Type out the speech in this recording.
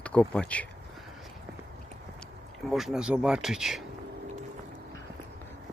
Odkopać. I można zobaczyć.